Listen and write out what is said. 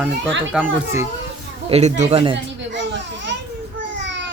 আমি কত কাম করছি এটির দোকানে।